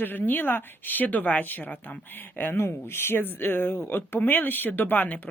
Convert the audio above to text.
Почерніла ще до вечора. Там. Ну, ще, от помили, ще доба не.